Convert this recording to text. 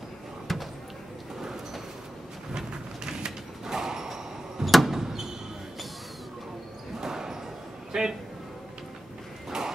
10.